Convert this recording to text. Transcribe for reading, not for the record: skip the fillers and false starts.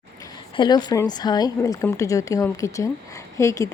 Hello friends, hi, welcome to Jyothi Home Kitchen. ಹೇಗಿದ್ದೀರಾ?